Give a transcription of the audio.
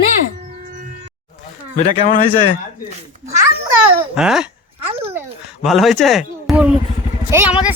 বেটা কেমন হয়েছে? হ্যাঁ, ভালো হয়েছে। এই আমাদের।